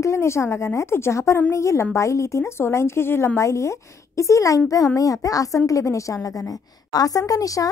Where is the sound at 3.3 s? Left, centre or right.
Left.